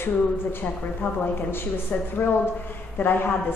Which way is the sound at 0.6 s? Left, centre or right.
Left.